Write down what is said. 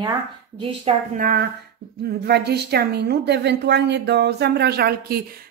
Gdzieś tak na 20 minut, ewentualnie do zamrażalki.